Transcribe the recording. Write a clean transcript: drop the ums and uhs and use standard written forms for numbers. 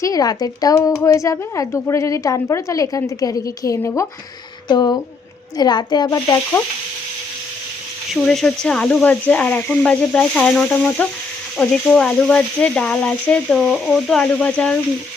রাতেরটাও হয়ে যাবে, আর দুপুরে যদি টান পড়ে তাহলে এখান থেকে আর কি খেয়ে নেব। তো রাতে আবার দেখো সুরেশ হচ্ছে আলু ভাজছে, আর এখন বাজে প্রায় 9:30 মতো। ওদিকেও আলু ভাজছে, ডাল আছে, তো ও তো আলু ভাজা।